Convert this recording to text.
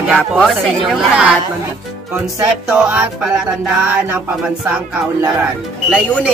Po sa inyong lahat. Konsepto at palatandaan ng pambansang kaunlaran. Layunin.